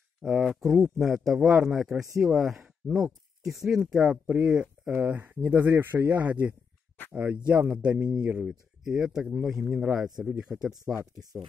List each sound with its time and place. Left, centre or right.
0.2 s speech: centre